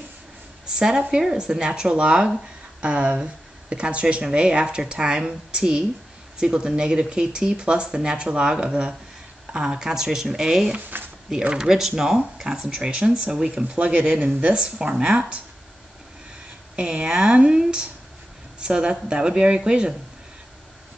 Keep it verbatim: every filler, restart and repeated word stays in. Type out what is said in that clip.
Setup here is the natural log of the concentration of A after time t is equal to negative K T plus the natural log of the uh, concentration of A, the original concentration. So we can plug it in in this format. And so that, that would be our equation.